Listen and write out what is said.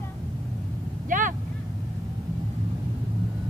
¡Ya!